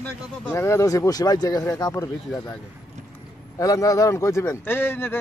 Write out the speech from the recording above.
দোষী বসে বাইজে গেছে, কাপড় ভিতরে আগে। এলাম দাঁড়ান, কই দিবেন?